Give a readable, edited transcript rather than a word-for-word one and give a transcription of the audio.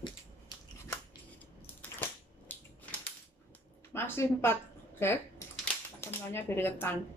Masih 4 guys, semuanya dari ketan.